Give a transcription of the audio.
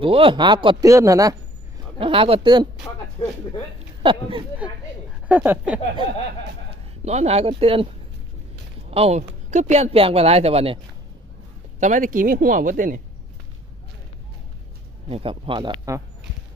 โอ้หากดเตือนเหรอนะ หากดเตือน นอนหากดเตือน เอ้าคือเปลี่ยนแปลงไปหลายแต่วันนี้ สมัยตะกี้มีหัวบ่เต้นี่ นี่ครับฮอดแล้วอ่ะ